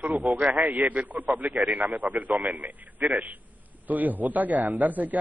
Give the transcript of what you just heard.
शुरू हो गए हैं, ये बिल्कुल पब्लिक एरिना में, पब्लिक डोमेन में। दिनेश, तो ये होता क्या है अंदर से, क्या?